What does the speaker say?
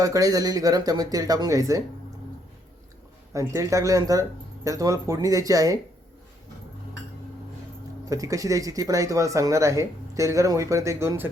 कढई झालेली गरम, त्यामध्ये तेल टाकून घ्यायचं आहे आणि तेल टाकल्यानंतर त्याला तुम्हाला फोडणी द्यायची आहे. तर ती कशी द्यायची ती पण आई तुम्हाला सांगणार आहे. तेल गरम होईपर्यंत 1-2.